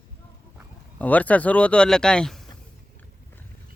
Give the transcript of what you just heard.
વરસાદ શરૂ હતો એટલે કાંઈ.